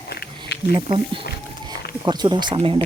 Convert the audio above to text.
ഇന്നിപ്പം കുറച്ചുകൂടെ സമയമുണ്ട്.